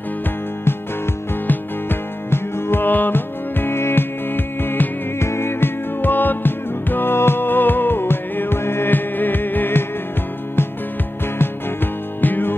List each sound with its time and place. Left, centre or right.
1.5 s music: left
5.2 s music: left
11.3 s music: left